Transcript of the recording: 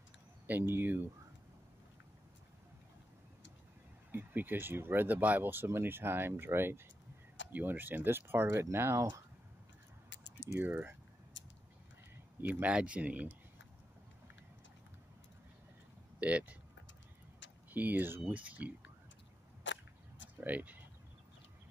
And you, because you've read the Bible so many times, right? You understand this part of it. Now you're imagining that he is with you, right?